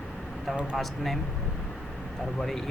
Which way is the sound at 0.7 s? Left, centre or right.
Centre.